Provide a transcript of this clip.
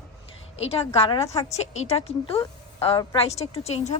এটা গারারা থাকছে, এটা কিন্তু প্রাইসটা একটু চেঞ্জ হবে।